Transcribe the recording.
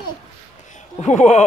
Whoa.